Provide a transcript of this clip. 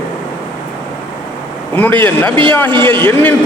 உன்னுடைய நபியாகிய என்னின்